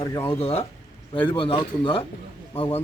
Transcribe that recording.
కార్యక్రమం అవుతుందా? రైతు బంధు అవుతుందా? మాకు?